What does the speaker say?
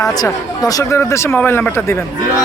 আচ্ছা, দর্শকদের উদ্দেশ্যে মোবাইল নাম্বারটা দিবেন।